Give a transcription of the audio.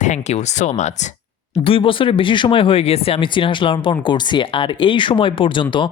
Thank you so much. 2 বছরের বেশি সময় হয়ে গেছে আমি চীনা হাঁস লালন পালন করছি, আর এই সময় পর্যন্ত